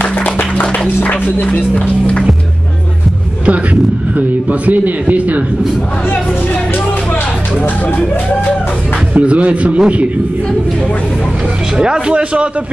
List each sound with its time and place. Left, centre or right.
0.0 s a sound: left
1.0 s speech: left
4.5 s a man's voice: right
9.1 s a man's voice: right
11.8 s a man's voice: right